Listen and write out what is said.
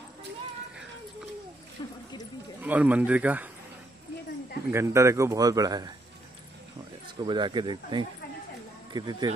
और मंदिर का घंटा देखो बहुत बड़ा है, इसको बजा के देखते हैं कितनी तेज।